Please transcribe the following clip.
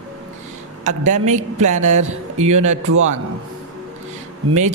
Academic Planner Unit 1. Major.